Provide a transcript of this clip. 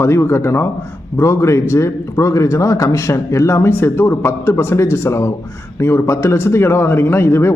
பதிவு கட்டணம், ப்ரோக்கரேஜ்னா கமிஷன் எல்லாமே சேர்த்து ஒரு 10% செலவாகும். நீங்கள் ஒரு 10 லட்சத்துக்கு இடம் வாங்குறீங்கன்னா இதுவே